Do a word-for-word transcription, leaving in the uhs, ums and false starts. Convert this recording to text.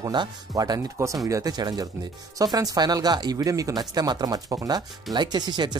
వాటన్నిటి కోసం వీడియో అయితే చేయడం జరుగుతుంది. సో ఫ్రెండ్స్, ఫైనల్గా ఈ వీడియో మీకు నచ్చితే మాత్రం మర్చిపోకుండా లైక్ చేసి షేర్ చేసి.